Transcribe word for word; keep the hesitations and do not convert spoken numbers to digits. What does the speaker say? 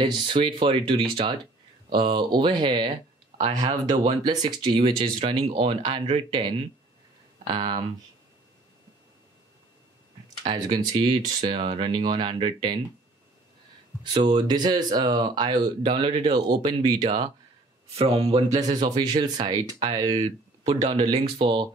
Let's wait for it to restart. Uh, over here, I have the OnePlus six T, which is running on Android ten. Um, as you can see, it's, uh, running on Android ten. So this is, uh, I downloaded an open beta from OnePlus's official site. I'll put down the links for